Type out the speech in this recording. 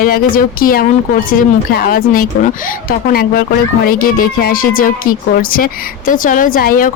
লাগে যে ও কী এমন করছে যে মুখে আওয়াজ নেই কোনো। তখন একবার করে ঘরে গিয়ে দেখে আসি যে ও কী করছে। তো চলো যাই হোক।